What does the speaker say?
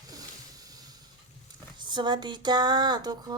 สวัสดีจ้าทุกค